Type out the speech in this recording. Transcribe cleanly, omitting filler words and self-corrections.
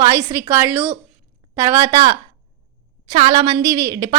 Voice రికార్డులు, తర్వాత చాలామంది.